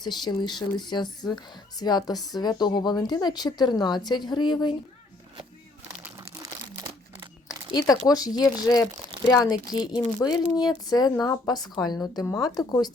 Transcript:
Це ще лишилися з свята Святого Валентина, 14 гривень. І також є вже пряники імбирні, це на пасхальну тематику. Ось.